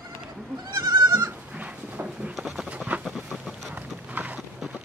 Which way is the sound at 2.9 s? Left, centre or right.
Right.